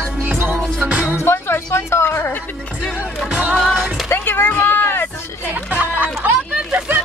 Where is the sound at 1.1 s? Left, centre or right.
Left.